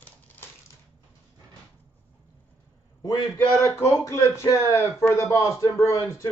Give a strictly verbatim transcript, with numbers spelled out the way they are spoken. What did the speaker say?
We've got a Khokhlachev for the Boston Bruins,